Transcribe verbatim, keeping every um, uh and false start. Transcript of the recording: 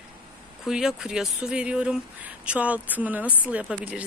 Kuruya kuruya su veriyorum. Çoğaltımını nasıl yapabiliriz?